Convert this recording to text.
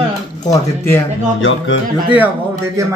Nquag tiag tiag. Yog kawg. Yus twb yog vauv tiag tiag mas.